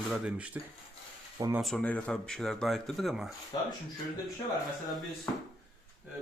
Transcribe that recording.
Lira demiştik. Ondan sonra eve tabii bir şeyler daha ekledik ama. Tabii şimdi şöyle de bir şey var. Mesela biz